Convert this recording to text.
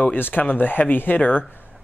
Is kind of the heavy hitter.